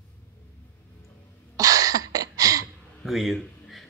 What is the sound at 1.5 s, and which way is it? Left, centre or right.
Cough, right.